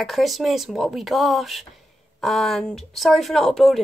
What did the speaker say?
Christmas and what we got. And sorry for not uploading.